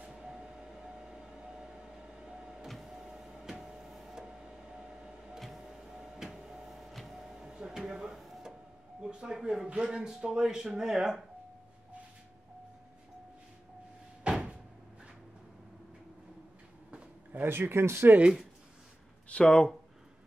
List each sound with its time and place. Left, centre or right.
0.2 s train: centre
1.3 s power windows: centre
5.4 s printer: centre
9.1 s a sound: centre
9.7 s speech: centre
14.2 s cupboard open or close: centre
17.5 s speech: right
19.2 s speech: centre